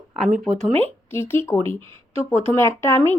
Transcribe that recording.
আমি প্রথমে কি কি করি। তো প্রথমে একটা আমি